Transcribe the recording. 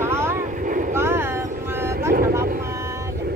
Có xà bông.